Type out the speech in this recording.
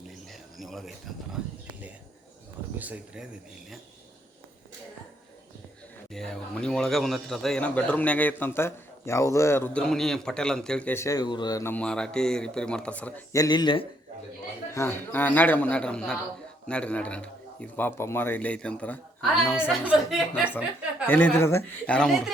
ಇಲ್ಲಿ ಮನೆ ಒಳಗೆ ಐತೆ ಅಂತಾರ. ಇಲ್ಲಿ ಬರ್ಬೀಸ್ ಐತ್ರಿ ಅದು. ಇಲ್ಲಿ ಅವ್ರ ಮನೆ ಒಳಗೆ ಬಂದೈತ್ರಿ ಅದು. ಏನೋ ಬೆಡ್ರೂಮ್ನ್ಯಾಗ ಇತ್ತಂತ. ಯಾವುದು ರುದ್ರಮುನಿ ಪಟೇಲ್ ಅಂತೇಳಿ ಕೇಸಿ ಇವ್ರು ನಮ್ಮ ರಾಟಿ ರಿಪೇರಿ ಮಾಡ್ತಾರೆ ಸರ್. ಎಲ್ಲಿ? ಇಲ್ಲೇ? ಹಾಂ, ನಡ್ರಮ್ಮ, ನಡ್ರಮ್ಮ, ನಡ್ರಿ ನಡ್ರಿ ನಡ್ರಿ ನಡ್ರಿ. ಇದು ಪಾಪ ಅಮ್ಮಾರ ಇಲ್ಲೇ ಐತೆ ಅಂತಾರ. ನಮಸ್ಕಾರ, ನಮಸ್ಕಾರ, ನಮಸ್ಕಾರ. ಎಲ್ಲಿ ಐತ್ರಿ ಅದು? ಆರಾಮ.